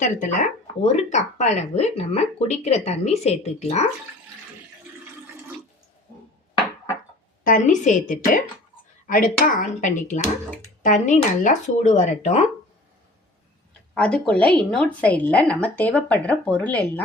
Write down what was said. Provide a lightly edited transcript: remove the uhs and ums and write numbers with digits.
பாத்திரத்தில் ஒரு கப் அளவு நம்ம குடிக்கிற தண்ணி சேர்த்துக்கலாம். தண்ணி சேர்த்துட்டு அடுப்பை ஆன் பண்ணிக்கலாம். தண்ணி நல்லா சூடு வரட்டும். அதுக்குள்ளே இன்னொரு சைடில் நம்ம தேவைப்படுற பொருள் எல்லாம்.